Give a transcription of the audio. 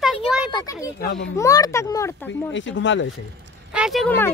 तक, वहीं तक खाली। मोड़ तक, मोड़ तक, मोड़। ऐसे घुमा लो, ऐसे। ऐसे घुमा।